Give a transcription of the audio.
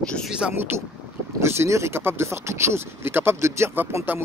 Je suis à moto. Le Seigneur est capable de faire toutes choses. Il est capable de te dire, va prendre ta moto.